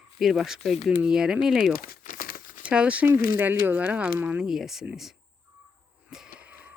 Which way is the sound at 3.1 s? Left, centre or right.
Right.